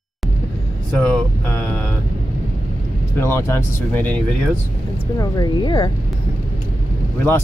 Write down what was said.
So, it's been a long time since we've made any videos. It's been over a year. We lost